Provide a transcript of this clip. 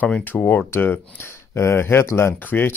Coming toward the headland, creating.